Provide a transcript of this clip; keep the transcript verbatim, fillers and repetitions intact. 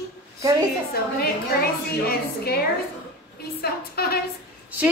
¿Qué dice? She's a bit crazy and scares me sometimes. She